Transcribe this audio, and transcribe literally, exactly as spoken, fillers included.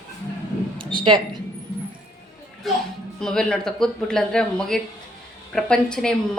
ಅಷ್ಟೇ. ಮೊಬೈಲ್ ನೋಡ್ತಾ ಕೂತ್ಬಿಟ್ಲಂದ್ರೆ ಮುಗೀತ್, ಪ್ರಪಂಚನೇ.